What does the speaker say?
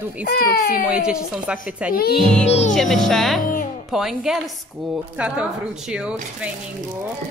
Według instrukcji moje dzieci są zachwyceni i uczymy się po angielsku. Tato wrócił z treningu.